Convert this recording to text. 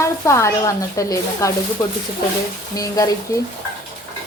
ഇപ്പം ആരോ വന്നിട്ടല്ലേ കടുക് പൊട്ടിച്ചിട്ടത് മീൻകറിക്ക്.